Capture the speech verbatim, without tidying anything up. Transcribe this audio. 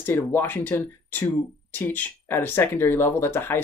State of Washington to teach at a secondary level. That's a high